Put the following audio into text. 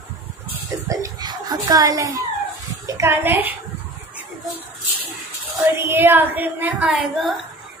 हाँ काला है, ये काला है और ये आखिर में आएगा।